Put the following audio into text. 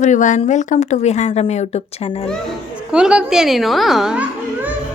Everyone, welcome to Vihaan Ramya YouTube channel. ಸ್ಕೂಲ್ಗೆ ಹೋಗ್ತೀಯ ನೀನು?